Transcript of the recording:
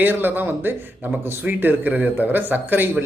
பேரில் தான் வந்து நமக்கு ஸ்வீட் இருக்கிறதே தவிர சர்க்கரை.